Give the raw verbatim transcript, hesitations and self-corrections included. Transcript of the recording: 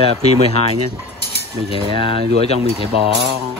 Phi mười hai nhé. Mình sẽ dũa trong mình sẽ bỏ.